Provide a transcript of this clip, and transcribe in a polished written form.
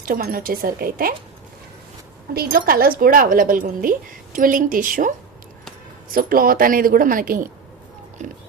One వచ్చేసరికి అయితే దీంట్లో కలర్స్ కూడా అవైలబుల్గా ఉంది. Twilling tissue. So cloth అనేది కూడా మనకి.